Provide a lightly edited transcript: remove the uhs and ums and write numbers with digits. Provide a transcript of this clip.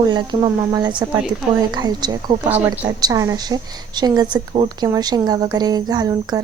बोलला की मम्मा, मला चपाती पोहे खायचे, खूप आवडतात छान असे. शेंगाचं कूट किंवा शेंगा वगैरे घालून कर.